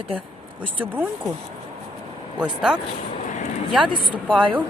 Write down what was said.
Ось цю бруньку, ось так, я відступаю.